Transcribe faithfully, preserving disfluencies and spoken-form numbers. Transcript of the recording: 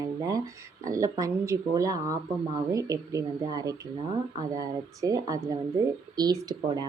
நல்ல பஞ்சு போல் ஆப்ப மாவு எப்படி வந்து அரைக்கலாம், அதை அரைச்சி அதில் வந்து ஈஸ்ட் போட.